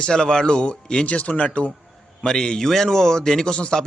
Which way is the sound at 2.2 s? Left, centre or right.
Centre.